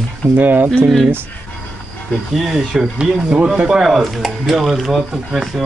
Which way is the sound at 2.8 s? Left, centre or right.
Centre.